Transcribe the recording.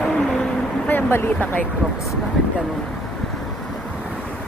Ano kayang balita kay Crocs? Bakit ganun?